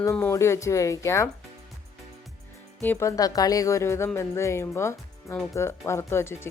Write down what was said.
ഒന്ന് മൂടി വെച്ച് വേവിക്കാം. ഇനിയിപ്പം തക്കാളിയൊക്കെ ഒരുവിധം വെന്ത് കഴിയുമ്പോൾ നമുക്ക് വറുത്ത് വെച്ച.